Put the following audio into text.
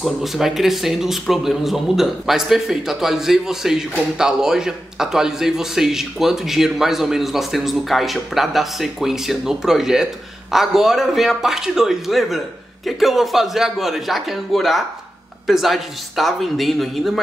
Quando você vai crescendo, os problemas vão mudando. Mas perfeito, atualizei vocês de como tá a loja, atualizei vocês de quanto dinheiro mais ou menos nós temos no caixa para dar sequência no projeto. Agora vem a parte 2, lembra? O que que eu vou fazer agora? Já que a Angorá, apesar de estar vendendo ainda,